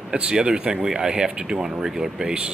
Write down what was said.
That's the other thing I have to do on a regular basis.